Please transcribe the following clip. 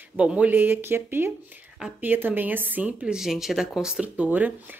Bom, molhei aqui a pia. A pia também é simples, gente, é da Construtora.